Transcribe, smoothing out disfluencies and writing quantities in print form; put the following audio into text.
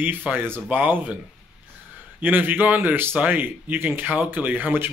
DeFi is evolving. You know, if you go on their site, you can calculate how much